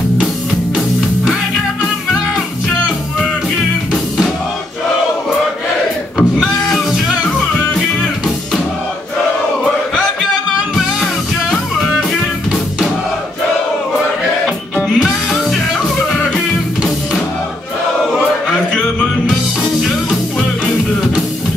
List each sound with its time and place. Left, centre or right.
0.7 s music: centre
6.1 s music: centre
14.4 s music: centre
18.5 s music: centre